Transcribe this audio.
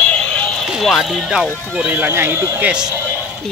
Wadidaw, gorilanya hidup guys.